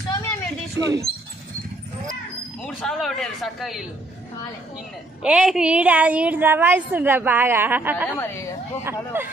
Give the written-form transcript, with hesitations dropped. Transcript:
సౌమ్య, మీరు తీసుకోండి. మూడు సార్లు ఒకటే చక్కగా వీళ్ళు నిన్నే. ఏ వీడు దబాయిస్తుండ్రా బాగా. అదే మరి. హలో.